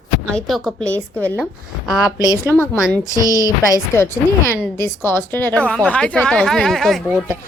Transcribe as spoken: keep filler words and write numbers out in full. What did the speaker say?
అయితే ఒక ప్లేస్కి వెళ్ళాం. ఆ ప్లేస్లో మాకు మంచి ప్రైస్కి వచ్చింది. And this costed around forty five thousand ఎంతో బోట్.